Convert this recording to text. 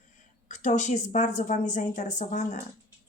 Ktoś jest bardzo wami zainteresowany.